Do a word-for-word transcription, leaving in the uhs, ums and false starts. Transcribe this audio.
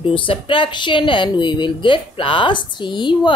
Do subtraction and we will get plus three y.